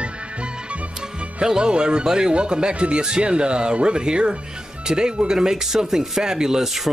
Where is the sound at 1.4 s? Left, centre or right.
Centre.